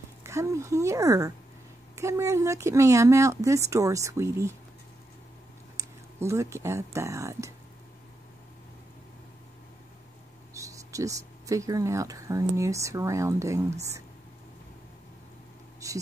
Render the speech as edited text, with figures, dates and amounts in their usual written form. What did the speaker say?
Come here. Come here and look at me. I'm out this door, sweetie. Look at that. She's just figuring out her new surroundings. She's